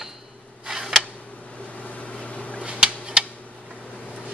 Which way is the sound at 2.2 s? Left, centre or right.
Left.